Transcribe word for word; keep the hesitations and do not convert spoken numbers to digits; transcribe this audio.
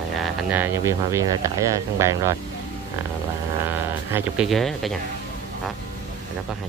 À, anh nhân viên hoa viên đã trải khăn bàn rồi, à, và hai chục cái ghế cả nhà. Đó, nó có hai.